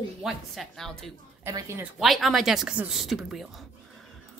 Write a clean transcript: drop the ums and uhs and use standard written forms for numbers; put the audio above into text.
White set now, too. Everything is white on my desk because of the stupid wheel.